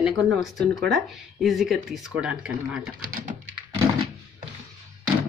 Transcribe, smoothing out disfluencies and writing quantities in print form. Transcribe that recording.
వెనకున్న వస్తువుని కూడా ఈజీగా తీసుకోవడానికి అనమాట.